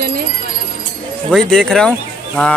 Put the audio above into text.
वही देख रहा हूँ। हाँ।